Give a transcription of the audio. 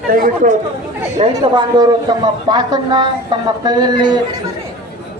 ದಯವಿಟ್ಟು ರೈತ ಬಾಂಧವರು ತಮ್ಮ ಪಾಸನ್ನ ತಮ್ಮ ಕೈಯಲ್ಲಿ.